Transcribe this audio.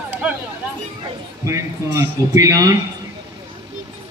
Point for Oppilan.